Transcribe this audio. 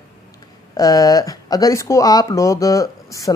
अगर इसको आप लोग।